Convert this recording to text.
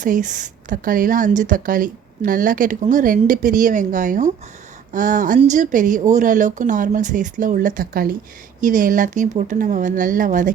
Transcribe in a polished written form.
Size தக்காளியில் 5 தக்காளி, நல்லா கேட்டுக்கோங்க. 2 பெரிய வெங்காயம், 5 பெரிய ஓரளவுக்கு நார்மல் சைஸில் உள்ள தக்காளி, இதை எல்லாத்தையும் போட்டு நம்ம நல்லா.